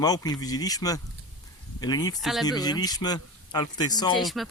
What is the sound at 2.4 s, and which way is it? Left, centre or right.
Speech, centre.